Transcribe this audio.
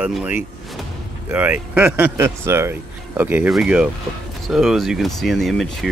Suddenly. All right. Sorry. Okay, here we go. So as you can see in the image here,